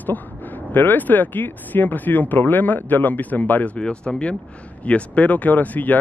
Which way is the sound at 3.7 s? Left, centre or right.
Left.